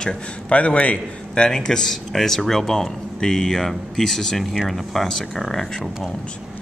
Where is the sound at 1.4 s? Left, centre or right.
Centre.